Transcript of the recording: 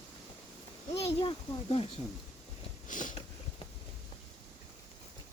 Ні, я хочу. Дай, син.